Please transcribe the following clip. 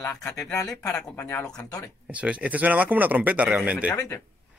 Las catedrales para acompañar a los cantores. Eso es. Este suena más como una trompeta realmente. Efectivamente.